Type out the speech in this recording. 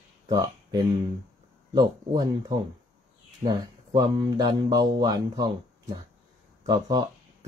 ก็เป๋นโรคอ้วนพ่องนะ ความดันเบาหวานพ่องนะ ก็เพราะเก